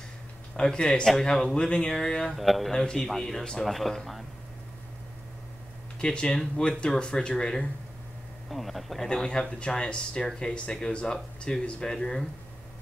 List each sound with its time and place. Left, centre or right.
0.6 s speech: centre
2.3 s speech: centre
2.7 s speech: centre
3.6 s speech: centre
5.9 s speech: centre
8.5 s speech: centre
9.1 s speech: centre